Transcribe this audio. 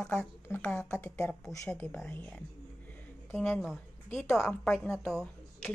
Nakakateter po siya, diba? Ayan. Tingnan mo. Dito, ang part na to,